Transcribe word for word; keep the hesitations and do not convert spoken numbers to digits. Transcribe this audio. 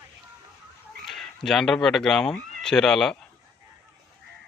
జాండ్రపేట గ్రామం, చీరాల.